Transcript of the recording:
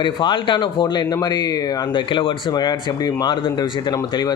ஃபால்ட்டான ஃபோனில் எந்த மாதிரி அந்த கிலோஹெர்ட்ஸ் மெகாஹெர்ட்ஸ் எப்படி மாறுதுன்ற விஷயத்தை நம்ம தெளிவாக.